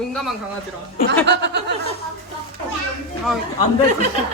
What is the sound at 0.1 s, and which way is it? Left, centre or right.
Bird, centre.